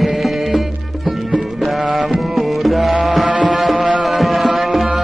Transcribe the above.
Si muda-muda.